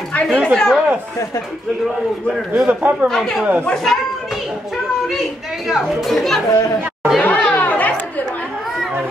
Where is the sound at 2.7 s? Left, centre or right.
Right.